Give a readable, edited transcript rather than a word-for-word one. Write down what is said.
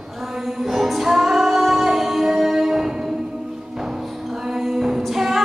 Are you tired? Are you tired?